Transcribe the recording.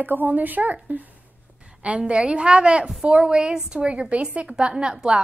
Like a whole new shirt. And there you have it, 4 ways to wear your basic button-up blouse.